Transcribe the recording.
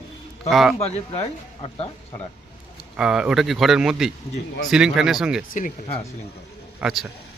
তখন বাজে প্রায় 8টা, 8:30। আর ওটা কি ঘরের মধ্যেই? জি। সিলিং ফ্যানের সঙ্গে? হ্যাঁ, সিলিং ফ্যান। আচ্ছা।